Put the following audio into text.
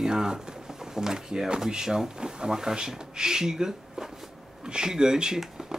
Como é que é o bichão. É uma caixa gigante.